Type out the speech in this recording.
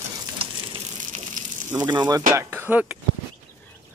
And we're gonna let that cook.